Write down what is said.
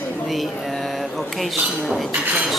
The vocational education.